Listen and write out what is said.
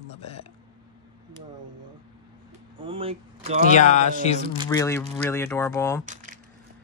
Love it. No. Oh my god. Yeah, she's really, really adorable.